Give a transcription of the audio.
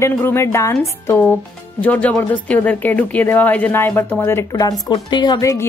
And গ্রুমের dance, তো জোর জবরদস্তি ওদেরকে ঢুকিয়ে দেওয়া হয় যে না, এবার তোমাদের একটু ডান্স করতেই হবে। গিয়ে।